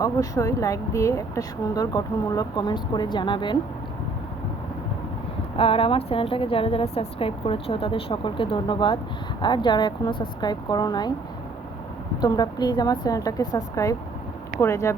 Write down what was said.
অবশ্যই লাইক দিয়ে একটা সুন্দর গঠনমূলক কমেন্টস করে জানাবেন। আর আমার চ্যানেলটাকে যারা যারা সাবস্ক্রাইব করেছো তাদের সকলকে ধন্যবাদ। আর যারা এখনও সাবস্ক্রাইব করো নাই, তোমরা প্লিজ আমার চ্যানেলটাকে সাবস্ক্রাইব করে যাবে।